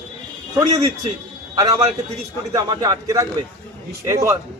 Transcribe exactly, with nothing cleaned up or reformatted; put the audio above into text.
সরিয়ে দিচ্ছি, আর আমার একটা তিরিশ কোটিতে আমাকে আটকে রাখবে? এই।